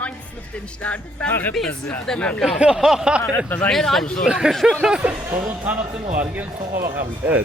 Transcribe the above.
Hangi sınıf demişlerdir. Ben de B Fark etmez ya. sınıfı demem lazım. Fark etmez hangisi Meral olursa olsun. biliyormuş bana. TOGG'un tanıtımı var. Gelin TOGG'a bakalım. Evet.